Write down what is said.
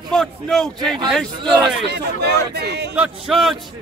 Footnote in history. The church.